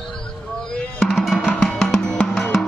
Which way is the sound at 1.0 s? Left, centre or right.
Centre.